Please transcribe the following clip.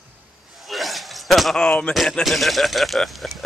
Oh, man.